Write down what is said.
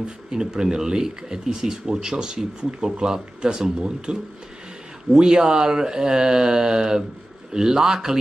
In the Premier League, and this is what Chelsea Football Club doesn't want to. We are luckily.